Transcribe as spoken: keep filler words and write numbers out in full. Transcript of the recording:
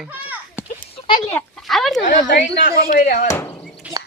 એટલે આવડતું. ત્રણ નાખો ભાઈ.